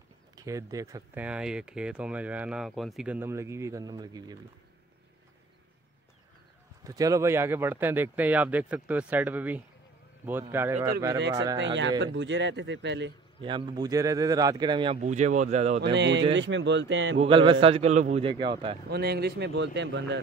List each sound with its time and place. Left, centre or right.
0.4 s speech: centre
6.8 s speech: centre
11.6 s speech: right
13.4 s speech: centre
15.8 s speech: right
17.2 s speech: right
18.9 s speech: right